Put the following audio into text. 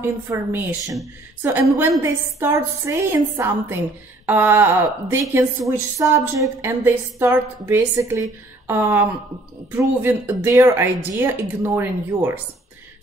Information. So, and when they start saying something, they can switch subject and they start basically proving their idea, ignoring yours.